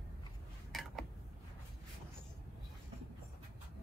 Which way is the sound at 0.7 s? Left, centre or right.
Centre.